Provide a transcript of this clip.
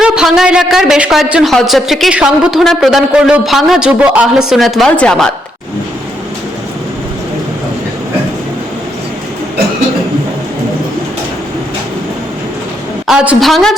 ভাঙ্গা এলাকার বেশ কয়েকজন হজযাত্রীকে সংবর্ধনা প্রদান করল ভাঙ্গা যুব আহলে সুন্নাত ওয়াল জামাত। আজ ভাঙ্গা।